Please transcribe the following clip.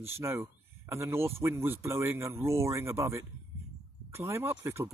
Snow, and the north wind was blowing and roaring above it. "Climb up, little